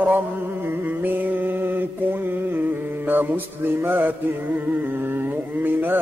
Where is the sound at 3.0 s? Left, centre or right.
Right.